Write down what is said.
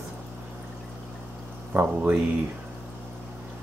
Probably.